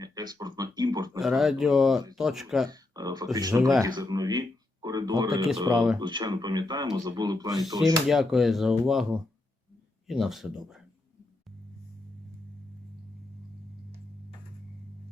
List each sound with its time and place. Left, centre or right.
0.0 s a sound: centre
1.2 s speech: centre
2.6 s a sound: centre
3.3 s speech: centre
3.8 s a sound: centre
5.7 s speech: centre
6.0 s speech: centre
8.0 s speech: centre
10.1 s speech: centre